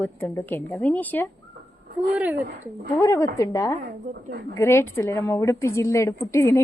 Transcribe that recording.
ಗೊತ್ತುಂಡು ಕೆಂಡ ವಿನೀಶ್? ಪೂರ ಗೊತ್ತುಂಡು. ಪೂರ ಗೊತ್ತುಂಡಾ? ಗ್ರೇಟ್. ತುಲೆ, ನಮ್ಮ ಉಡುಪಿ ಜಿಲ್ಲೆಡು ಪುಟ್ಟಿದಿನ.